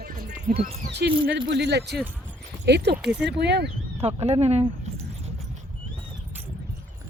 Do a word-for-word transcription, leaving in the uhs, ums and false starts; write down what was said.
ఇది. చిన్నది బుల్లి లచ్చు. ఏ తొక్కేసరిపోయావు. తొక్కలేదు నేనే.